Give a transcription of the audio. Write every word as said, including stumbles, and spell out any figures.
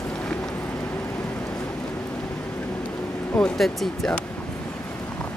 O, te ծիծաղ։